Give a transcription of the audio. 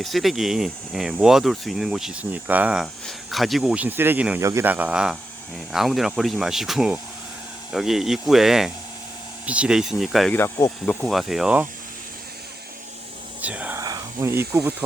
쓰레기 모아둘 수 있는 곳이 있으니까 가지고 오신 쓰레기는 여기다가 아무데나 버리지 마시고 여기 입구에 비치돼 있으니까 여기다 꼭 넣고 가세요. 자, 입구부터.